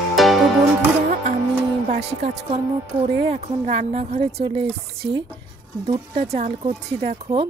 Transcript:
তো বন্ধুরা, আমি বাসি কাজকর্ম করে এখন রান্নাঘরে চলে এসেছি। দুধটা জাল করছি দেখো।